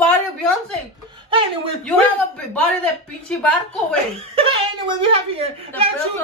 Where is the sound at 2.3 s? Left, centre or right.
Centre.